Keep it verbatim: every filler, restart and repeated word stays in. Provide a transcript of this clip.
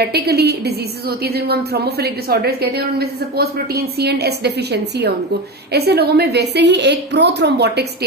Genetically diseases होती है जिनको हम थ्रोम्बोफिलिक डिसऑर्डर्स कहते हैं, और उनमें से suppose protein C and S deficiency है उनको, ऐसे लोगों में वैसे ही एक प्रोथ्रोम्बोटिक।